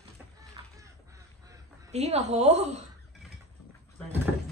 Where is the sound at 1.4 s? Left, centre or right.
Right.